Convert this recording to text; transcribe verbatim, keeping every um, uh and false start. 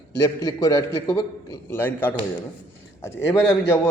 Left click করে right click করবে, line cut হয়ে যাবে। আচ্ছা, এবারে আমি যাব।